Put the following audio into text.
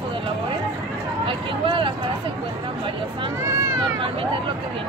De labores. Aquí en Guadalajara se encuentran varios antros. Normalmente es lo que viene.